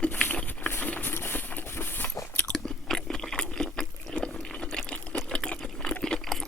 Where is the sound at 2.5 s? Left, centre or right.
Centre.